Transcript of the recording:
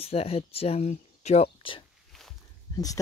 That had dropped and